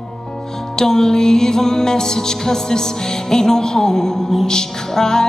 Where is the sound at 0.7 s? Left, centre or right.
Centre.